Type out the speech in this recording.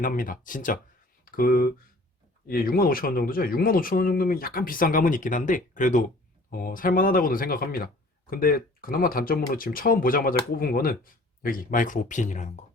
합니다. 진짜 이게 65,000원 정도죠? 65,000원 정도면 약간 비싼 감은 있긴 한데 그래도 살만하다고는 생각합니다. 근데 그나마 단점으로 지금 처음 보자마자 꼽은 거는 여기 마이크로 5핀이라는 거.